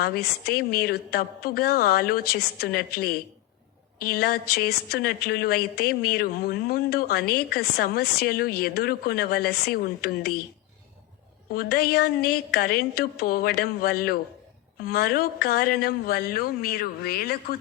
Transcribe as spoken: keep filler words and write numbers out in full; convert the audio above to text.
భావిస్తే మీరు తప్పుగా ఆలోచిస్తున్నట్లే. ఇలా చేస్తున్నట్లు అయితే మీరు మున్ముందు అనేక సమస్యలు ఎదురుకొనవలసి ఉంటుంది. ఉదయాన్నే కరెంటు పోవడం వల్లో, మరో కారణం వల్లో మీరు వేళకు.